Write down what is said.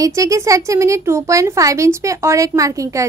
नीचे की साइड से मैंने 2.5 इंच पे और एक मार्किंग कर।